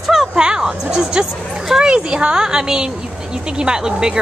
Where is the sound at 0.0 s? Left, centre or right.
Centre.